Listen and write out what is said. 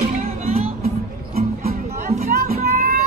Let's go, girls!